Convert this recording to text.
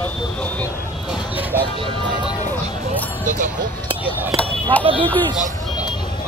মাথা 2 পিস।